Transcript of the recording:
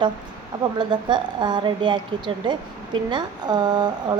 അപ്പോൾ നമ്മളിതൊക്കെ റെഡിയാക്കിയിട്ടുണ്ട്. പിന്നെ.